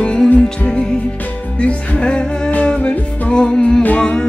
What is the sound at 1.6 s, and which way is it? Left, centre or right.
Music, left.